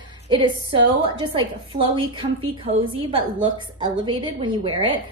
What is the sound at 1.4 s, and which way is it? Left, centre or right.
A woman's voice, centre.